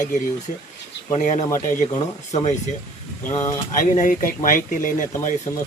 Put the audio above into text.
લાગી રહ્યું છે, પણ એના માટે હજી ઘણો સમય છે. પણ આવીને આવી કંઈક માહિતી લઈને તમારી સમક્ષ.